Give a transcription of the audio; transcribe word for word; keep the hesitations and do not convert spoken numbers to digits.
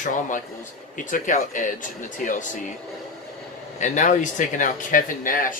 Shawn Michaels. He took out Edge in the T L C. And now he's taking out Kevin Nash.